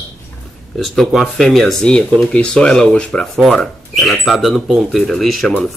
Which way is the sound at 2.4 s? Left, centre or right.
Centre.